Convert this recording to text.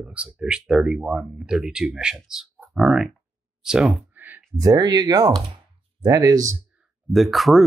It looks like there's 31, 32 missions. All right. So there you go. That is The Crew.